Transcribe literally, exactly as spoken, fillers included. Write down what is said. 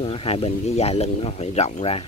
Hai bên cái vai lưng nó phải rộng ra.